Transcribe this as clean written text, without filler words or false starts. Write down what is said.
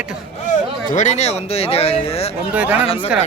ಜೋಡಿನೇ ಒಂದು ಇದೆ. ಒಂದು ಇದೆ ಅಣ್ಣ, ನಮಸ್ಕಾರ.